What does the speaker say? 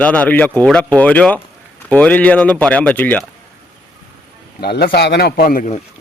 എന്താണെന്നറിയില്ല, കൂടെ പോരോ പോരില്ല എന്നൊന്നും പറയാൻ പറ്റില്ല. നല്ല സാധനം ഒപ്പം വന്നിക്കണ്.